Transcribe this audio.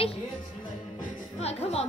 Right, come on.